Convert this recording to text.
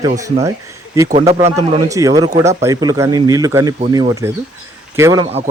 వస్తున్నాయి. ఈ కొండ ప్రాంతంలో నుంచి ఎవరు కూడా పైపులు కానీ నీళ్లు కానీ పోనివ్వట్లేదు. కేవలం ఆ.